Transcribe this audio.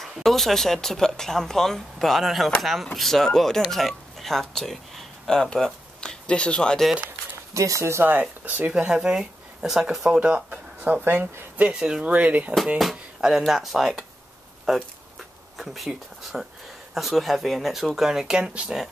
It also said to put a clamp on, but I don't have a clamp, so, well, it doesn't say have to, but this is what I did. This is like super heavy. It's like a fold up something. This is really heavy, and then that's like a computer, so that's all heavy, and it's all going against it.